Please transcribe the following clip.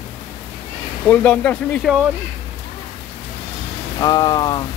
Pull down transmission.